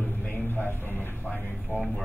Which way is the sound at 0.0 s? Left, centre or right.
Left.